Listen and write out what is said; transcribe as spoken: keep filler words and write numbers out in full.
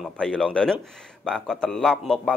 ម្ភៃកន្លងទៅហ្នឹង បាទ គាត់ត្រឡប់មកបាល់។